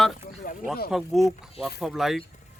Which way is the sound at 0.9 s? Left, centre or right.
Centre.